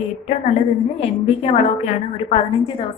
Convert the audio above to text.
ഏറ്റവും നല്ലത് ഇതിന് NPK വളമൊക്കെയാണ്. ഒരു 15 ദിവസം.